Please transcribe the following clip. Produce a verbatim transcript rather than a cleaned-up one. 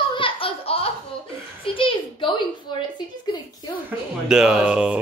That was awful. C J is going for it. C J's gonna kill me. No.